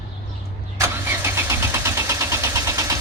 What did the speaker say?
(no speech)